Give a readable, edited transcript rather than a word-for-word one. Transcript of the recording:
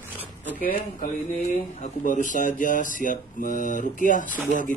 Oke, kali ini aku baru saja siap meruqyah sebuah.